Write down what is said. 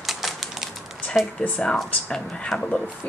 Take this out and have a little feel.